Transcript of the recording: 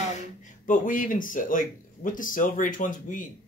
But we even said, like, with the Silver Age ones, we